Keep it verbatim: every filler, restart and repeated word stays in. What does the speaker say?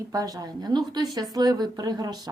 Бажання. Ну, хто щасливий при грошах.